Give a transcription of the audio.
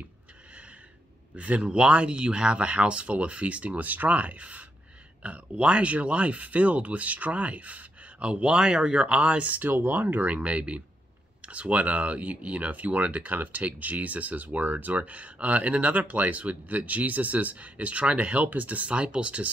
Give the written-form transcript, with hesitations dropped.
Then why do you have a house full of feasting with strife? Why is your life filled with strife? Why are your eyes still wandering, maybe? It's what, you know, if you wanted to kind of take Jesus's words, or in another place that Jesus is trying to help his disciples to